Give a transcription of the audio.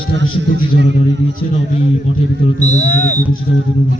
আকর্ষণ করছি যারা দাঁড়িয়ে দিয়েছেন, আমি মাঠের ভিতরে তাদের সবাইকে বসে যাওয়ার জন্য।